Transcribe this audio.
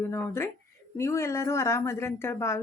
ನೋಡ್ರಿ. ನೀವು ಎಲ್ಲರೂ ಆರಾಮದ್ರಿ ಅಂತೇಳಿ.